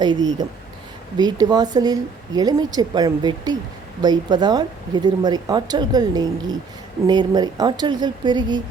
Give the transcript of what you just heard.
ஐதீகம். வீட்டு வாசலில் எலுமிச்சை பழம் வெட்டி வைப்பதால் எதிர்மறை ஆற்றல்கள் நீங்கி நேர்மறை ஆற்றல்கள் பெருகி.